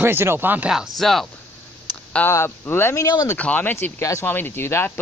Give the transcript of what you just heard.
original Pumphouse. So, let me know in the comments if you guys want me to do that.